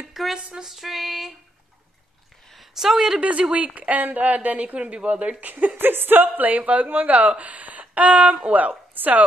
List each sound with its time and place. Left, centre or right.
0.4 s speech: right
0.7 s female singing: centre
2.8 s a woman's voice: centre
3.2 s a woman's voice: right
5.8 s a woman's voice: right
7.8 s a sound: right
8.5 s a woman's voice: right